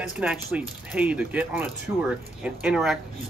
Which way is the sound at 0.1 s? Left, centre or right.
Centre.